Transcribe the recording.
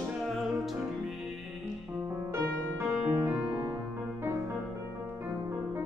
Sheltered me.